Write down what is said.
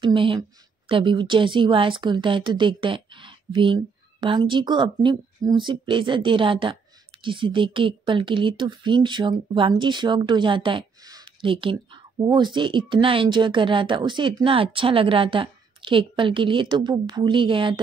में है। तभी वो जैसे ही वो आइज खोलता है तो देखता है विंग वांगजी को अपने मुंह से प्लेजर दे रहा था, जिसे देख के एक पल के लिए तो वांगजी शॉक्ड हो जाता है। लेकिन वो उसे इतना एंजॉय कर रहा था, उसे इतना अच्छा लग रहा था कि एक पल के लिए तो वो भूल ही गया था।